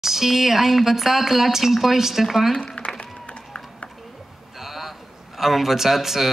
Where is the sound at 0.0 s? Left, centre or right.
Centre.